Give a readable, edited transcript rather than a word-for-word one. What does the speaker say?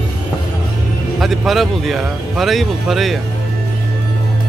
Hadi para bul ya. Parayı bul, parayı.